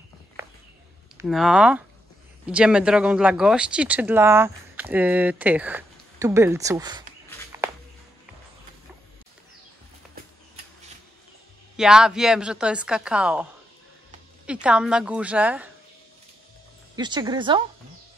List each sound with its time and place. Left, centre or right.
1.1 s speech: centre
7.5 s a sound: centre
11.7 s speech: centre
16.9 s speech: centre